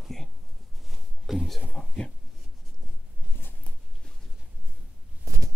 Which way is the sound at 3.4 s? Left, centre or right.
Left.